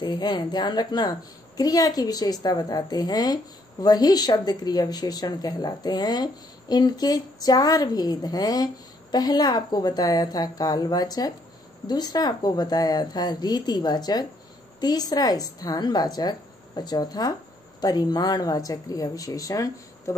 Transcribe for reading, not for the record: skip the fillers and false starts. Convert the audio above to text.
हैं। ध्यान रखना, क्रिया की विशेषता बताते हैं वही शब्द क्रिया विशेषण कहलाते हैं। इनके चार भेद हैं। पहला आपको बताया था कालवाचक, दूसरा आपको बताया था रीतिवाचक, तीसरा स्थानवाचक और चौथा परिमाणवाचक क्रिया विशेषण। तो।